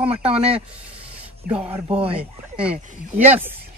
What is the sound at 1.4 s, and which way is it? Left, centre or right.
Speech, right.